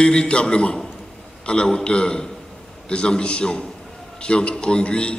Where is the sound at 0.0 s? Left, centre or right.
Left.